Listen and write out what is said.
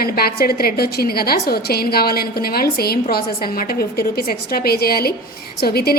And back side thread వచ్చింది కదా, so chain కావాలి అనుకునే వాళ్ళు సేమ్ ప్రాసెస్ అనమాట. 50 rupees extra pay చేయాలి. So with in